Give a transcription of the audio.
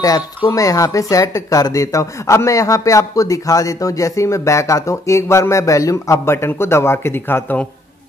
Taps को मैं यहाँ पे सेट कर देता हूँ। अब मैं यहाँ पे आपको दिखा देता हूँ, जैसे ही मैं बैक आता हूँ एक बार मैं volume up button को दबा के दिखाता हूँ।